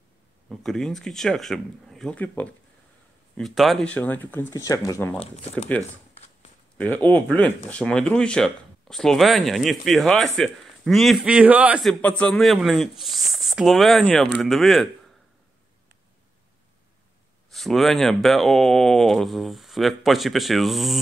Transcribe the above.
Український чек ще, блін. Йолки-палки. В Італії ще навіть український чек можна мати. Це капець. О, блін, я ще маю другий чек. Словенія, ніфіга сі, ніфіга сі, пацани, блін. Словенія, блін, диви. Словенія, БО, як пачі пише.